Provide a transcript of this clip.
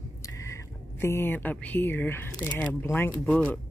Then up here, they have blank book.